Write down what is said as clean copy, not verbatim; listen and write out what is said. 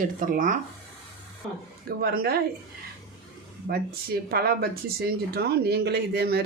எடுத்துடலாம். இங்கே பாருங்கள், பஜ்ஜி பலா பஜ்ஜி செஞ்சிட்டோம். நீங்களே இதே மாதிரி.